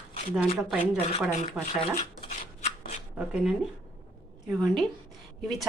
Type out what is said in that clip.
దాంట్లో పైన జల్లుకోవడానికి మసాలా. ఓకేనండి, ఇవ్వండి. ఇవి.